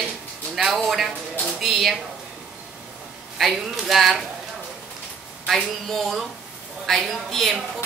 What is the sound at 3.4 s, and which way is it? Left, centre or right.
Speech, centre.